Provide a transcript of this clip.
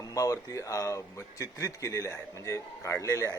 स्तंभावरती चित्रित केलेले आहेत, म्हणजे काढलेले आहेत.